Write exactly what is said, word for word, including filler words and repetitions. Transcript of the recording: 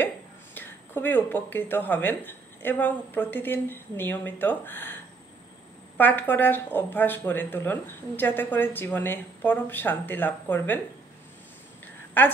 খুবই উপকৃত হবেন এবং প্রতিদিন নিয়মিত পাঠ করার অভ্যাস গড়ে তুলুন, যাতে করে জীবনে পরম শান্তি লাভ করবেন। আজ।